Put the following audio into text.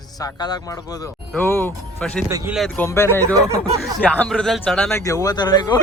ಸಾಕಾದಾಗ ಮಾಡ್ಬೋದು. ಓ, ಫಸ್ಟ್ ಇದು ತೆಗಿಲ, ಇದು ಗೊಂಬೆನ ಇದು? ಕ್ಯಾಮ್ರದಲ್ಲಿ ಸಡನ್ ಆಗಿ ದೆವ್ವ ತರ.